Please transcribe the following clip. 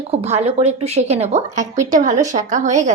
খুব ভালো করে একটু সেঁকে নেব। এক পিঠটা ভালো সেঁকা হয়ে গেছে।